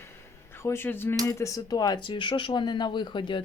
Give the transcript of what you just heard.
Хочуть змінити ситуацію. Що ж вони на виході?